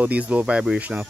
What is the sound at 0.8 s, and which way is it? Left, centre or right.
Speech, right.